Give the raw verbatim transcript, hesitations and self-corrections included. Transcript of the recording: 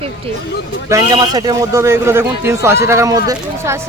Fifty. Pant জামা সেটের মধ্যে হবে এগুলো দেখুন, তিনশো আশি টাকার মধ্যে। তিনশো আশি।